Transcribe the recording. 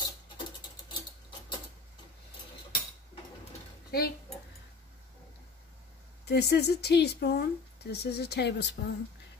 See? This is a teaspoon. This is a tablespoon.